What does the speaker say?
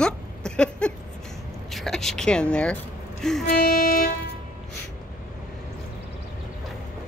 Trash can there.